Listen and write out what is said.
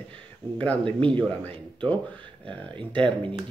Un grande miglioramento in termini di